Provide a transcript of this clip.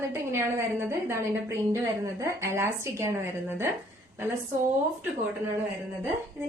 എന്നിട്ട് ഇങ്ങനെയാണ് വരുന്നത്. ഇതാണ് ഇതിന്റെ പ്രിന്റ് വരുന്നത്. എലാസ്റ്റിക് ആണ് വരുന്നത്. നല്ല സോഫ്റ്റ് കോട്ടൺ ആണ് വരുന്നത്.